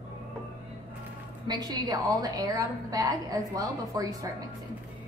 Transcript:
Make sure you get all the air out of the bag as well before you start mixing.